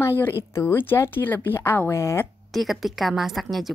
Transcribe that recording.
Mayur itu jadi lebih awet, di ketika masaknya juga.